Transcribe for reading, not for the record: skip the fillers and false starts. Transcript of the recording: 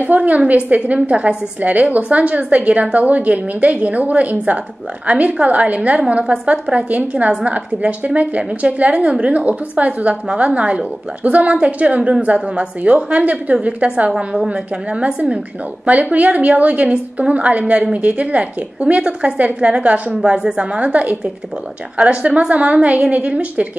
Kaliforniya Universitetinin mütəxəssisləri Los Ancelesdə gerontologiya elmində yeni uğura imza atıblar. Amerikalı alimlər monofosfat protein kinazını aktivləşdirməklə milçəklərin ömrünü 30% uzatmağa nail olublar. Bu zaman təkcə ömrün uzadılması yox, həm də bütövlükdə sağlamlığın möhkəmlənməsi mümkün olub. Molekulyar Biologiya İnstitutunun alimləri ümid edirlər ki, bu metod xəstəliklərə qarşı mübarizə zamanı da effektiv olacaq. Araşdırma zamanı müəyyən edilmişdir ki,